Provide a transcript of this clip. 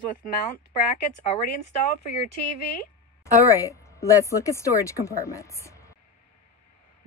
With mount brackets already installed for your TV. All right, let's look at storage compartments.